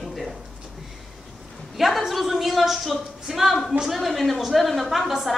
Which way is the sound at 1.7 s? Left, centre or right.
Centre.